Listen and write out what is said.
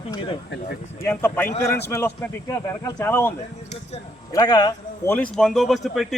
ఎంత భయంకరమైన స్మెల్ వస్తుందంటే ఇంకా వెనకాల చాలా ఉంది. ఇలాగా పోలీస్ బందోబస్తు పెట్టి.